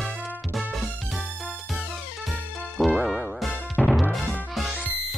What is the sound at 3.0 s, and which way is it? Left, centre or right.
Music, centre.